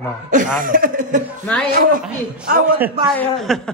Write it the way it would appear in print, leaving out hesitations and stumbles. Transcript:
Não. Ah, não. Mas é, filho. Ah, o outro baiano.